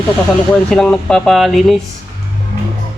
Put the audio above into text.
Ito, kasalukuyan silang nagpapalinis.